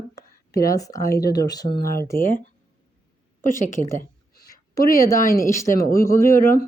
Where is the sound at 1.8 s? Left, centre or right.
Left.